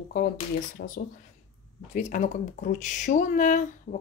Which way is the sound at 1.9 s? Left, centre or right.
Left.